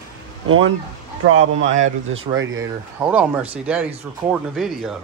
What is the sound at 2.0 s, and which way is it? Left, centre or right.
Speech, right.